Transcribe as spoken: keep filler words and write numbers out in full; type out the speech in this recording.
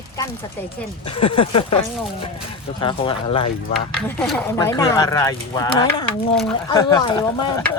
กั้น station ลูกค้างงเลย ลูกค้าคงว่าอะไรวะ ไอ้ มันคือ น้อยหนา อะไรวะ น้อยหนางงเลยอร่อยว่ะแม่.